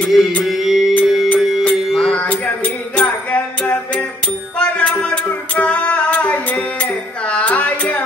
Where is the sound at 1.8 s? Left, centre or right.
Centre.